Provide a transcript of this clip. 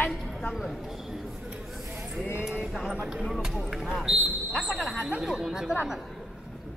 चालू झालं. ए गाळा मारते लोक. हा, लाग पटाला. हा, चल तू. हा, चल आता.